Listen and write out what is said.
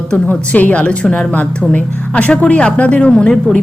হচ্ছে এই আলোচনার মাধ্যমে। আশা করি আপনাদেরও মনের।